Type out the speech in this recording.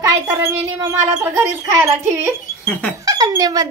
काय तर मी मग मला तर घरीच खायला ठेवी. निम.